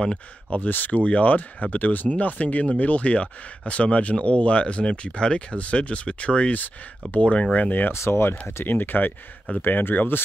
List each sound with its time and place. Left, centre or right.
0.5 s speech: left
7.9 s speech: left
8.6 s speech: left